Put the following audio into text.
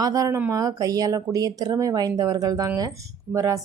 சாதாரணமாக கையாளக்கூடிய திறமை வாய்ந்தவர்கள் தாங்க கும்பராசி.